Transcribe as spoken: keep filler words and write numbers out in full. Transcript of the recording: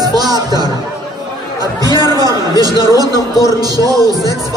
Фактор. О первом международном порн-шоу «Секс.